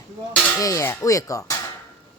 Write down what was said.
예, 위에 거.